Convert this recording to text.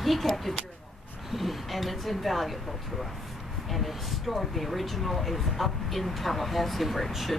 He kept a journal, and it's invaluable to us. And it's stored, the original is up in Tallahassee where it should.